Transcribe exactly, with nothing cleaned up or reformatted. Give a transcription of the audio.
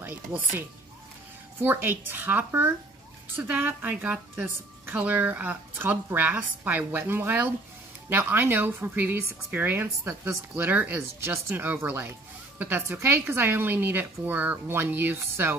We'll see. For a topper to that, I got this color, uh, it's called Brass by Wet n Wild. Now, I know from previous experience that this glitter is just an overlay, but that's okay because I only need it for one use, so.